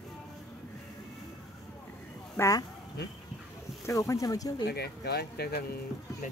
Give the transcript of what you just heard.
Bà, Ừ? Cho cậu khoan chân vào trước đi. Ok, rồi, cho thằng.